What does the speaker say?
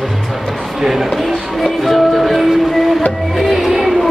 Krishna Govind.